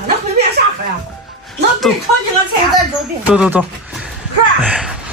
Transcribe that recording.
那烩面啥喝呀？那别炒几个菜。走走走。快。